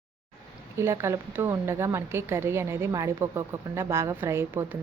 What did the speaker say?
ఇలా కలుపుతూ ఉండగా మనకి కర్రీ అనేది మాడిపోకోకుండా బాగా ఫ్రై అయిపోతుంది.